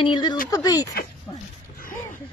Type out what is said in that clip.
Little puppies.